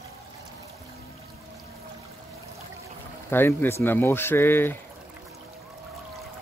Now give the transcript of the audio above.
Da hinten ist eine Moschee.